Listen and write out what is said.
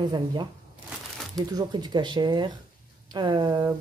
Les aime bien. J'ai toujours pris du cachère.